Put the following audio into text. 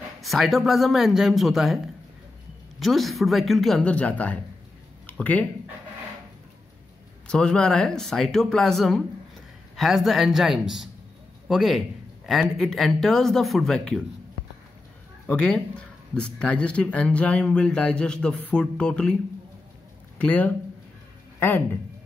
Cytoplasm में enzymes होता है जो इस फूड वैक्यूल के अंदर जाता है। ओके, समझ में आ रहा है? Cytoplasm has the enzymes, okay, and it enters the food vacuole. Okay, this digestive enzyme will digest the food totally, clear? And